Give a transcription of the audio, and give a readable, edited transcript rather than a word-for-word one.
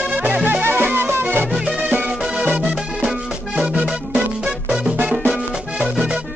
(no speech)